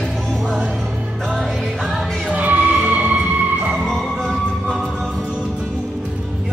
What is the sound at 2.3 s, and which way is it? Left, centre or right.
Music, right.